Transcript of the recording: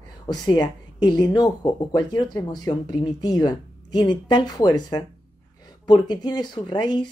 O sea, el enojo o cualquier otra emoción primitiva tiene tal fuerza porque tiene su raíz.